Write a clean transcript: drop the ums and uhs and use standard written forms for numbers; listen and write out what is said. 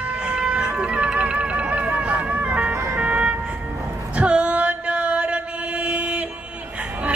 เชิญดารณี